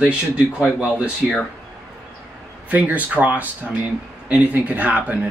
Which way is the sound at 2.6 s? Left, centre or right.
Right.